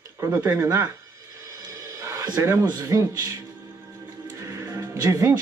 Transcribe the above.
Quando eu terminar, seremos 20. De 20.